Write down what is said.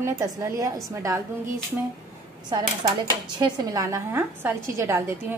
हमने तसला लिया, इसमें डाल दूंगी। इसमें सारे मसाले को अच्छे से मिलाना है। हाँ, सारी चीज़ें डाल देती हूँ।